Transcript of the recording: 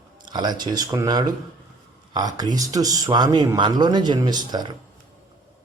అలా చేసుకున్నాడు. ఆ క్రీస్తు స్వామి మనలోనే జన్మిస్తారు.